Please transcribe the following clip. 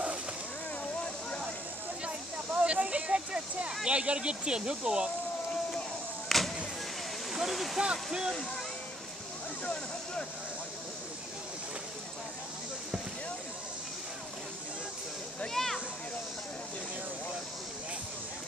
Oh, take a picture of Tim. Yeah, you gotta get Tim. He'll go up. Go to the top, Tim. Yeah.